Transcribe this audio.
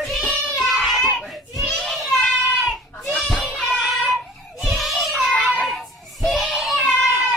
Cheater! Cheater! Cheater! Cheater! Cheater!